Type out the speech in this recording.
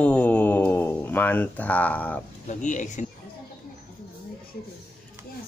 Mantap. Lagi action.